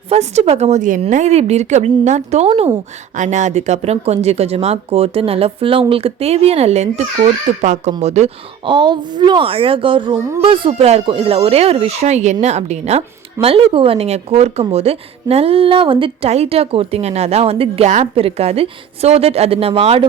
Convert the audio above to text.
First பார்க்கும்போது என்ன இது இப்படி இருக்குது அப்படின்னு தான் தோணும். ஆனால் அதுக்கப்புறம் கொஞ்சம் கொஞ்சமாக கோர்த்து நல்லா ஃபுல்லாக உங்களுக்கு தேவையான லென்த்து கோர்த்து பார்க்கும்போது அவ்வளோ அழகாக ரொம்ப சூப்பராக இருக்கும். இதில் ஒரே ஒரு விஷயம் என்ன அப்படின்னா, மல்லிகைப்பூவை நீங்கள் கோர்க்கும் போது நல்லா வந்து டைட்டாக கோர்த்திங்கன்னா தான் வந்து கேப் இருக்காது. ஸோ that அது நான் வாடும்.